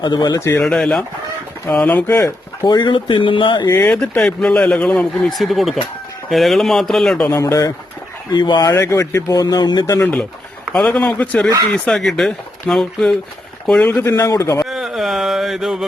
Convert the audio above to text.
അതുപോലെ ചീരയുടെ ഇല, നമുക്ക് കോഴികൾ തിന്നുന്ന ഏത് ടൈപ്പിലുള്ള ഇലകളും നമുക്ക് മിക്സ് ചെയ്ത് കൊടുക്കാം. ഇലകൾ മാത്രമല്ല കേട്ടോ, നമ്മുടെ ഈ വാഴയൊക്കെ വെട്ടിപ്പോകുന്ന ഉണ്ണിത്തണ്ടുണ്ടല്ലോ, അതൊക്കെ നമുക്ക് ചെറിയ പീസാക്കിയിട്ട് നമുക്ക് കോഴികൾക്ക് തിന്നാൻ കൊടുക്കാം. ഇത്.